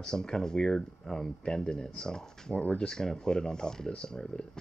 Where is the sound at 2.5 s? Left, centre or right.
Left.